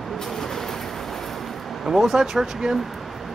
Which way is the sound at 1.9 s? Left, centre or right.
Centre.